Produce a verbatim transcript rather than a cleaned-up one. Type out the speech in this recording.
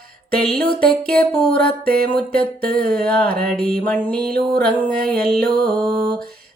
തെല്ലു തെക്കേ പുറത്തെ മുറ്റത്ത് ആറടി മണ്ണിലുറങ്ങയല്ലോ.